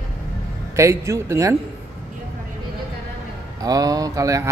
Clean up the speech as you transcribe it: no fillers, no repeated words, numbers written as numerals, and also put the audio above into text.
Keju dengan? Oh, kalau yang